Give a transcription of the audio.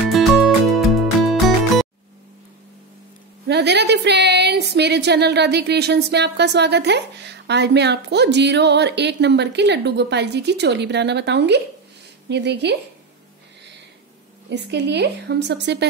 Radhe Radhe friends, मेरे channel Radhe creations में आपका स्वागत है। आज मैं आपको 0 और 1 नंबर की लड्डू गोपाल जी की चोली बनाना बताऊंगी। ये देखिए, इसके लिए हम सबसे पहले